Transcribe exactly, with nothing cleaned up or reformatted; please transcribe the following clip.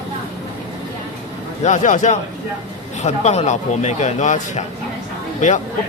然后就好像很棒的老婆，每个人都要抢，不要不。